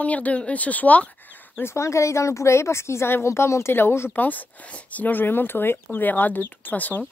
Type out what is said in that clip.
Dormir ce soir, en espérant qu'elle aille dans le poulailler parce qu'ils n'arriveront pas à monter là-haut, je pense. Sinon, je les monterai, on verra de toute façon.